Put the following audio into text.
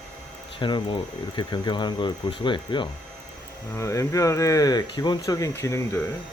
채널 뭐 이렇게 변경하는 걸 볼 수가 있고요. NVR의 기본적인 기능들.